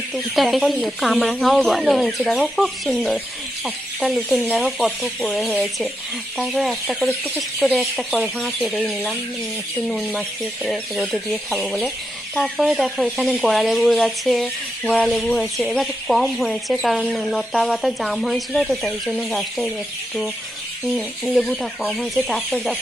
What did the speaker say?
এটাকে কিন্তু কামরাঙাও বলে। হয়েছে দেখো খুব সুন্দর একটা লুতুন, দেখো কত করে হয়েছে। তারপরে একটা করে টুকুস করে একটা করভাঙা পেরেই নিলাম, একটু নুন মাখিয়ে করে রোদে দিয়ে খাবো বলে। তারপরে দেখো এখানে গড়া লেবুর গাছে গড়া লেবু হয়েছে, এবার কম হয়েছে কারণ লতা পাতা জাম হয়েছিল তো, তাই জন্য গাছটায় একটু লেবুটা কম হয়েছে। তারপর দেখো।